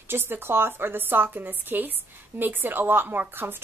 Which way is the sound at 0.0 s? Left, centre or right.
Right.